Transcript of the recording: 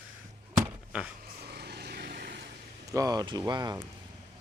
อ่ะ ก็ถือว่า